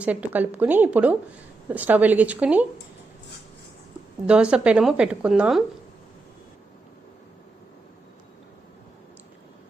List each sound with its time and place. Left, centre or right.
0.0 s speech: centre
4.3 s speech: centre